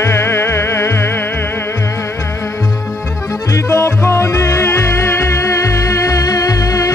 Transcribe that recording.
I dok oni